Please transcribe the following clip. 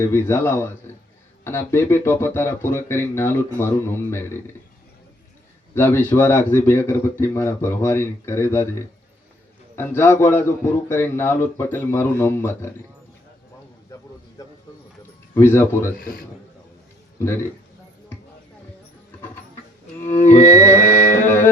Visa લાવવા છે અને આ બે બે ટોપા તારા પૂરા કરીને નાલુટ મારું નોમ મેળવી દે. જા, વિશ્વા રાખજે, બે અગરબત્તી મારા ભરવારી કરે દાજે અને જા ગોળા, જો પૂરું કરીને નાલુટ પટેલ મારું નોમ માતાની. વિઝા પૂરા જ કરવાનું. રેડી.